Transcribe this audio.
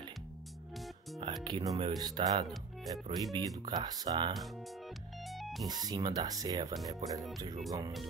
Aqui no meu estado é proibido caçar em cima da ceva, né? Por exemplo, você jogar um.